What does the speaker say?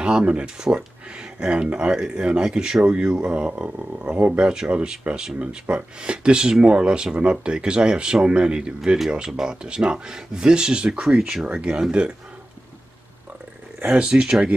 Hominid foot. And I can show you a whole batch of other specimens, but this is more or less of an update because I have so many videos about this. Now, this is the creature again that has these gigantic.